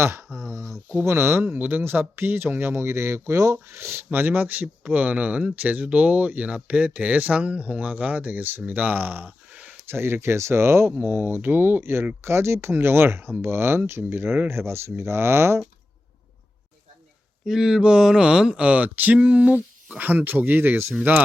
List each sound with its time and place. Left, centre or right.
0.0 s speech: right
0.3 s a sound: right
1.0 s speech: right
1.5 s speech: right
1.8 s speech: right
9.9 s speech: right
11.8 s speech: right
17.4 s a sound: centre; by 19.6 s right
20.0 s speech: right